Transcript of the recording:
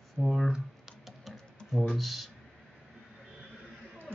4 holes.